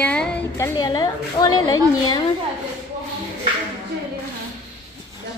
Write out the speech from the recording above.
Cái lìa đó, ô lên lấy nhiều.